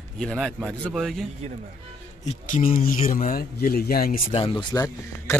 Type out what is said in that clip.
Yilini aytmadingiz boyagi? 20. 2020 yili yangisidan, do'stlar.